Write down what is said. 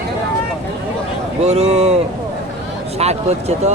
গরু 60 করছে তো।